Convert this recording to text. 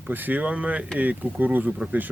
Посівами і кукурузу практично.